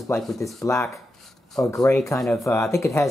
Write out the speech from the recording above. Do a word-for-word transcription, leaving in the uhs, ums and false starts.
Like with this black or gray kind of, uh, I think it has